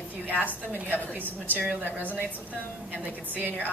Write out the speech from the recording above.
If you ask them and you have a piece of material that resonates with them and they can see in your